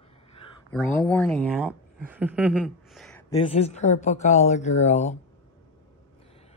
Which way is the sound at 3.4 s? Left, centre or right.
Centre.